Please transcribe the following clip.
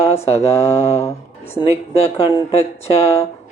సదా. స్నిగ్ధకంఠచ్చ.